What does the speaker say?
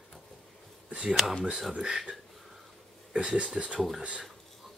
Sie haben es erwischt. Es ist des Todes.